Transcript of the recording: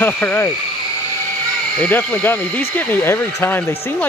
All right. They definitely got me. These get me every time. They seem like